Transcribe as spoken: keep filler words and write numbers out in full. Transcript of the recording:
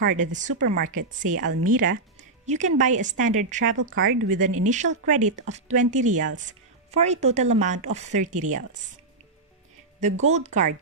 Card at the supermarket, say Almira, you can buy a standard travel card with an initial credit of twenty riyals for a total amount of thirty riyals. The gold card